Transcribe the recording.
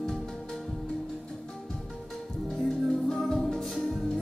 In devotion.